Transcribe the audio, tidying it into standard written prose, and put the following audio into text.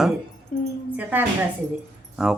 Sitar dress ఇది.